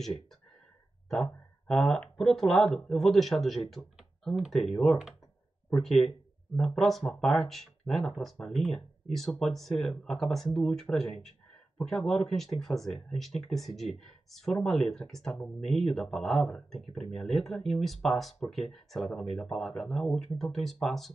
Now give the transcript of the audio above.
Jeito. Tá? Por outro lado, eu vou deixar do jeito anterior, porque na próxima parte, né, na próxima linha, isso acaba sendo útil para a gente. Porque agora o que a gente tem que fazer? A gente tem que decidir se for uma letra que está no meio da palavra, tem que imprimir a letra e um espaço, porque se ela está no meio da palavra, ela não é a última, então tem um espaço.